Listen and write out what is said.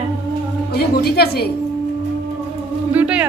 ওই যে ঘটিতেছে। দুটোই।